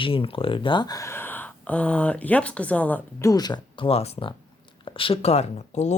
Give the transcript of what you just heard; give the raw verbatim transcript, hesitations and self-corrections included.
Жінкою. Да? А, я б сказала, дуже класна, шикарна колода.